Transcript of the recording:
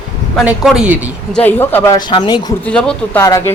মানে করিয়ে দিই। যাই হোক, আবার সামনেই ঘুরতে যাব, তো তার আগে।